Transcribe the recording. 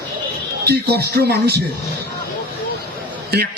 কি কষ্ট মানুষের।